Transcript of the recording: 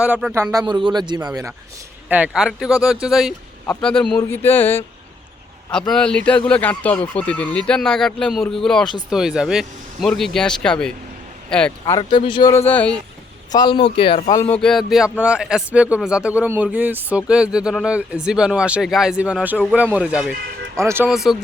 তাহলে আপনার ঠান্ডা মুরগিগুলো জিমাবে না। এক আরেকটি কথা হচ্ছে যাই, আপনাদের মুরগিতে আপনারা লিটারগুলো কাটতে হবে প্রতিদিন। লিটার না কাটলে মুরগিগুলো অসুস্থ হয়ে যাবে, মুরগি গ্যাস খাবে। এক আরেকটা বিষয় হলো যাই, ফালমো কেয়ার দিয়ে আপনারা স্প্রে করবেন, যাতে করে মুরগির চোখে যে ধরনের জীবাণু আসে, গায়ে জীবাণু আসে, ওগুলো মরে যাবে। অনেক সময় চোখ।